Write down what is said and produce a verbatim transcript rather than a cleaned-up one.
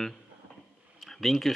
Winkel.